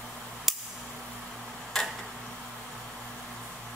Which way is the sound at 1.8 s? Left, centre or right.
Centre.